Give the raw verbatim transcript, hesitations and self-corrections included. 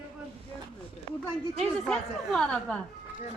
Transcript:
Buradan geçiyoruz Teyze sen mi bu araba?